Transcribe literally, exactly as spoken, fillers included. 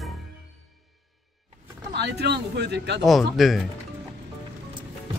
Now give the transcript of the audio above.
한번 안에 들어간 거 보여드릴까요? 어, 네.